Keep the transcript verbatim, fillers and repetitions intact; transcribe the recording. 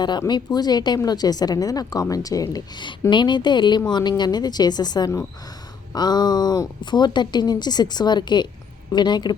మీ పూజ ఏ టైంలో చేశారనేది నాకు కామెంట్ చేయండి. నేనైతే ఎర్లీ మార్నింగ్ అనేది చేసేసాను. ఫోర్ థర్టీ నుంచి సిక్స్ వరకే వినాయకుడి.